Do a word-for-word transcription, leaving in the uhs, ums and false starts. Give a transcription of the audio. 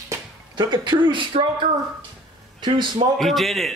Took a two-stroker, two-smoker. He did it.